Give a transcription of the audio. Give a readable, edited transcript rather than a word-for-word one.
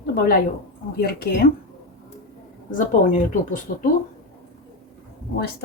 Добавляю огірки, заповнюю ту пустоту. Ось.